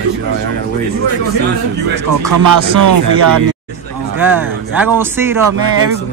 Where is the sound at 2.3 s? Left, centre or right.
Right.